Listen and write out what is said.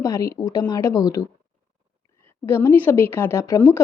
ಬಾರಿ ಊಟ ಮಾಡಬಹುದು. ಗಮನಿಸಬೇಕಾದ ಪ್ರಮುಖ.